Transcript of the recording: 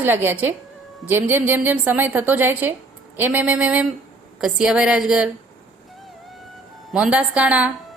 લાગ્યા છે. જેમ જેમ જેમ જેમ સમય થતો જાય છે એમ એમ એમ એમ એમ કસિયાભાઈ રાજગર, મોહનદાસ કાણા.